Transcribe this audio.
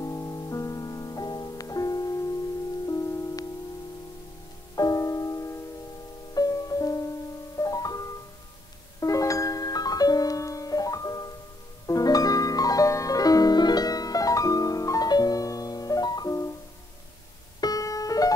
(no speech)